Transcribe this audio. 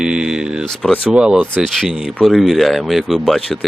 Спрацювало це чи ні. Перевіряємо, як ви бачите.